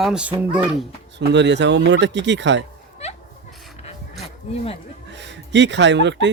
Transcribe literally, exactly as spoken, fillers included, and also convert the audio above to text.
নাম সুন্দরী। সুন্দরী। আচ্ছা, ও মোরগটা কি কি খায়? কি খায় মোরগটি?